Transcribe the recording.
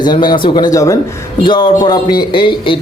Agent bank আছে, ওখানে যাবেন। যাওয়ার পর আপনি এই